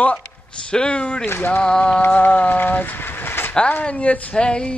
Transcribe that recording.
Up to the yard and you take.